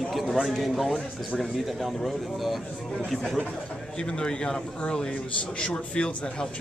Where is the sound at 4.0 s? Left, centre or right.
Left.